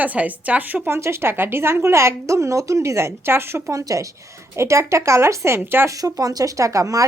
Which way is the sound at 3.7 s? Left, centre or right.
Right.